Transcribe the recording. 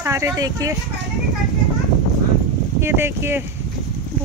सारे देखिए, ये देखिए।